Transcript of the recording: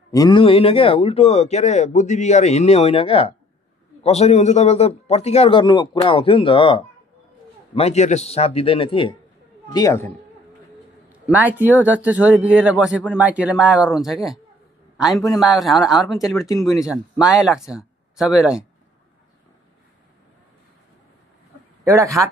हिँड्नु होइन क्या, उल्टो के अरे बुद्धि बिगारेर हिँड्ने होइन क्या। कसरी हुन्छ तपाईँले त प्रतिकार गर्नु कुरा आउँथ्यो नि त। माइतीहरूले साथ दिँदैन थिए, दिइहाल्थे नि। माइती हो, जस्तो छोरी बिग्रेर बसे पनि माइतीहरूले माया गर्नुहुन्छ क्या। हामी पनि माया गर्छौँ। हाम्रो पनि चेलीबेटी 3 बहिनी छन्, माया लाग्छ सबैलाई। एउटा खाट।